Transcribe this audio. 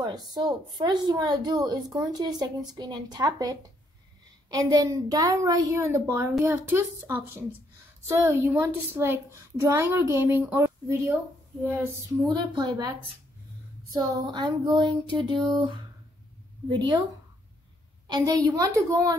So first you want to do is go into your second screen and tap it, and then down right here on the bottom you have two options. So you want to select drawing or gaming or video. You have smoother playbacks. So I'm going to do video, and then you want to go on.